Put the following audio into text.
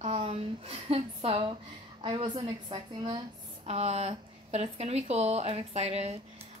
So I wasn't expecting this, but it's gonna be cool. I'm excited.